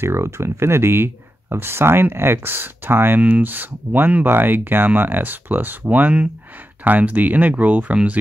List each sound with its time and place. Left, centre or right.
0.0 s speech: right
3.2 s speech: right